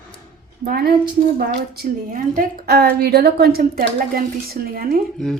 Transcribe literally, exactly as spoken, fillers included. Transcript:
బాగానే వచ్చింది, బాగా వచ్చింది. అంటే ఆ వీడియోలో కొంచెం తెల్లగా కనిపిస్తుంది కానీ.